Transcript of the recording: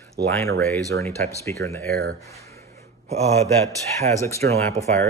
Line arrays or any type of speaker in the air that has external amplifiers.